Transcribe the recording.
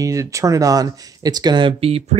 You need to turn it on. It's going to be pretty